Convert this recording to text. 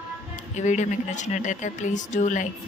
ఈ వీడియో మీకు నచ్చినట్టయితే please do like.